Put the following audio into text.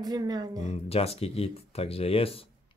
Wymianie. Just Kick It, także jest.